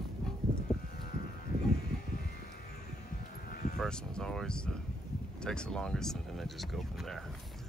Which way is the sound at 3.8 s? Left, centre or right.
Centre.